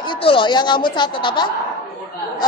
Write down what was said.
Itu loh yang kamu catat apa?